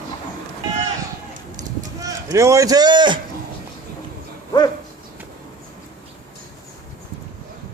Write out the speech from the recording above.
일용 화이팅!